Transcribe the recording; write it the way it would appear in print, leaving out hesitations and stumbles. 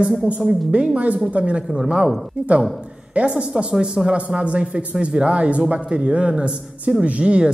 Consome bem mais glutamina que o normal? Então, essas situações que são relacionadas a infecções virais ou bacterianas, cirurgias,